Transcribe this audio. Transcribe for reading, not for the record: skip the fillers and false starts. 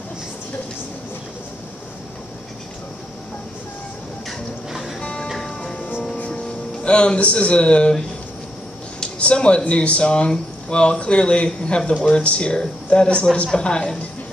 This is a somewhat new song. Well, clearly you have the words here. That is what is behind.